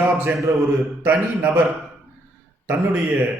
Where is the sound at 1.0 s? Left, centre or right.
Right.